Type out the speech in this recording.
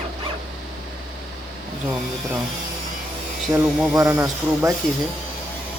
જો મિત્રો, છેલ્લું મોભારાના સ્ક્રૂ બાકી છે.